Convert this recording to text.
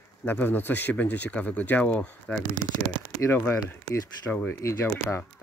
Na pewno coś się będzie ciekawego działo. Tak jak widzicie, i rower, i pszczoły, i działka.